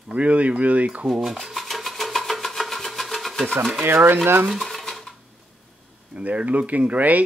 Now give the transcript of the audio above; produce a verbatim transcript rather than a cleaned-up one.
Really, really cool. There's some air in them, and they're looking great.